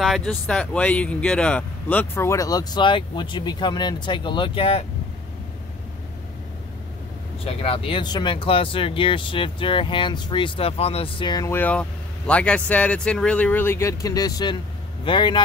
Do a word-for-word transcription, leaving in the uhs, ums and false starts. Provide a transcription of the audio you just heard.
Just that way you can get a look for what it looks like, what you'd be coming in to take a look at. Checking out the instrument cluster, gear shifter, hands-free stuff on the steering wheel. Like I said, it's in really, really good condition. Very nice.